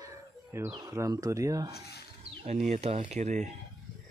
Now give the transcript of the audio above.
यो रामतोरिया अनि यता के अरे।